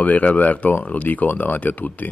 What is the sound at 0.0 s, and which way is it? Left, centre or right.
Speech, left.